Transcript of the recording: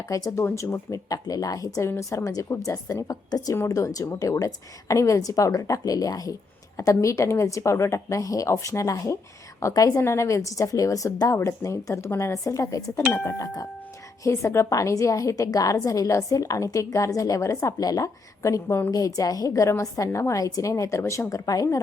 टाकायचं. 2 चिमूट मीठ टाकलेलं आहे चवीनुसार, म्हणजे खूप जास्त नाही, फक्त चिमूट 2 चिमूट एवढंच. आणि वेलची पावडर टाकलेली आहे. आता मीठ आणि वेलची पावडर टाकणं हे ऑप्शनल आहे. काही जणांना वेलचीचा फ्लेवरसुद्धा आवडत नाही, तर तुम्हाला नसेल टाकायचं तर नका टाका. हे सगळं पाणी जे आहे ते गार झालेलं असेल आणि ते गार झाल्यावरच आपल्याला कणिक मळून घ्यायचे आहे. गरम असताना मळायचे नाही, नाहीतर मग शंकरपाळी नरम.